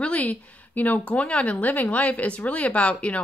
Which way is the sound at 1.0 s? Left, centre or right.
Left.